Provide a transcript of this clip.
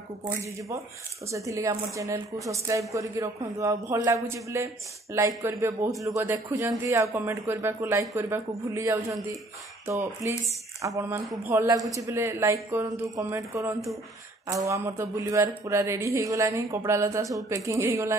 ପହଞ୍ଚିଯିବ। ତ ସେଥିଲାଗି ଆମ ଚ୍ୟାନେଲକୁ ସବସ୍କ୍ରାଇବ୍ କରିକି ରଖନ୍ତୁ। ଆଉ ଭଲ ଲାଗୁଛି ବୋଲେ ଲାଇକ୍ କରିବେ। ବହୁତ ଲୋକ ଦେଖୁଛନ୍ତି ଆଉ କମେଣ୍ଟ କରିବାକୁ, ଲାଇକ୍ କରିବାକୁ ଭୁଲି ଯାଉଛନ୍ତି। ତ ପ୍ଲିଜ୍, ଆପଣମାନଙ୍କୁ ଭଲ ଲାଗୁଛି ବୋଲେ ଲାଇକ୍ କରନ୍ତୁ, କମେଣ୍ଟ କରନ୍ତୁ। ଆଉ ଆମର ତ ବୁଲିବାର ପୁରା ରେଡ଼ି ହେଇଗଲାନି, କପଡ଼ା ଲତା ସବୁ ପ୍ୟାକିଂ ହେଇଗଲାନି।